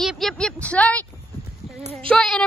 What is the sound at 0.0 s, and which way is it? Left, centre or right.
Speech, centre.